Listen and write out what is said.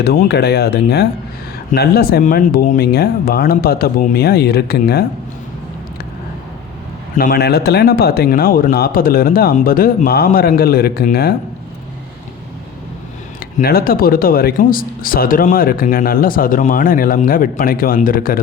எதுவும் கிடையாதுங்க. நல்ல செம்மண் பூமிங்க, வானம் பார்த்த பூமியாக இருக்குங்க. நம்ம நிலத்துலன்னு பார்த்தீங்கன்னா ஒரு 40லேருந்து 50 மாமரங்கள் இருக்குங்க. நிலத்தை பொறுத்த வரைக்கும் சதுரமாக இருக்குங்க. நல்ல சதுரமான நிலம்ங்க விற்பனைக்கு வந்திருக்கிறது.